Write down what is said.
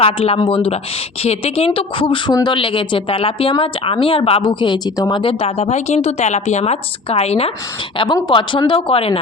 কাটলাম বন্ধুরা। খেতে কিন্তু খুব সুন্দর লেগেছে তেলাপিয়া মাছ। আমি আর বাবু খেয়েছি, তোমাদের দাদাভাই কিন্তু তেলাপিয়া মাছ খায় না এবং পছন্দও করে না।